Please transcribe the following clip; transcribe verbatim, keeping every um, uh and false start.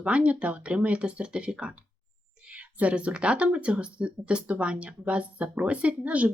Та отримаєте сертифікат. За результатами цього тестування вас запросять на живу.